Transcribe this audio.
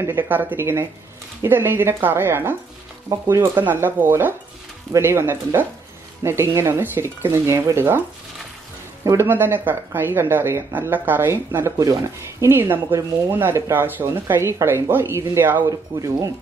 കണ്ടില്ലേ കറുത്തിരിക്കുന്നത്? ഇതെല്ലാം ഇതിന്റെ കറയാണ്. അപ്പോൾ കുരുവൊക്കെ നല്ല പോലെ വെളിയിൽ വന്നിട്ടുണ്ട്. എന്നിട്ട് ഇങ്ങനെ ഒന്ന് ശരിക്കൊന്ന് ഞെവിടുക. വിടുമ്പം തന്നെ കൈ കണ്ടറിയാം നല്ല കറയും നല്ല കുരുവാണ്. ഇനി നമുക്കൊരു 3-4 പ്രാവശ്യം ഒന്ന് കഴുകി കളയുമ്പോൾ ഇതിന്റെ ആ ഒരു കുരുവും